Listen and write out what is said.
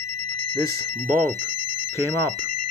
This bolt came up.